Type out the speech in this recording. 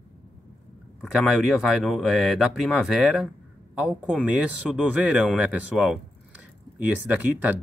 Porque a maioria vai da primavera ao começo do verão, né, pessoal? E esse daqui tá